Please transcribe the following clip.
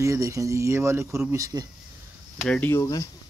ये देखें जी, ये वाले खुर भी इसके रेडी हो गए।